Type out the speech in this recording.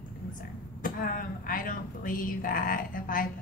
Concern. I don't believe that if I